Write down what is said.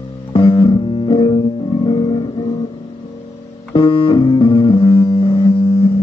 (no speech)